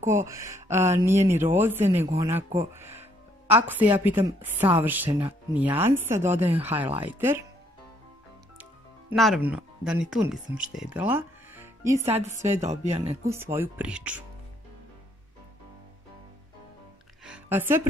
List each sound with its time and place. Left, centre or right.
0.0 s speech: centre
9.1 s speech: centre
12.6 s speech: right
13.2 s speech: centre
17.2 s music: centre